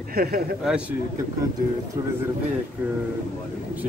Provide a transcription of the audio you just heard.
Ouais, je suis quelqu'un de trop réservé et que j'ai